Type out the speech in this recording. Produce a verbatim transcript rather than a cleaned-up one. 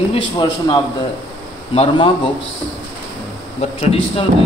English version of the Marma books, but traditional.